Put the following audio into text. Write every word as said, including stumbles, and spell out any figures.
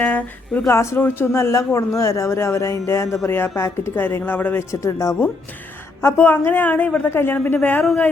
ഒരു ഗ്ലാസ്സിൽ ഒഴിച്ചൊന്നല്ല കൊണ്ടുവന്ന് തരാം. അവർ അവരതിന്റെ എന്താ പറയുക, പാക്കറ്റ് കാര്യങ്ങൾ അവിടെ വെച്ചിട്ടുണ്ടാവും. അപ്പോൾ അങ്ങനെയാണ് ഇവിടുത്തെ കല്യാണം. പിന്നെ വേറൊരു കാര്യം.